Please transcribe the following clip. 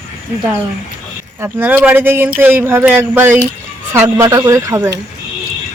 দারুণ। আপনারা বাড়িতে কিন্তু এইভাবে একবার এই শাক বাটা করে খাবেন।